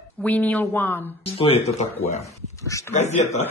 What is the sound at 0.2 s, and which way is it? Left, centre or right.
Speech, centre.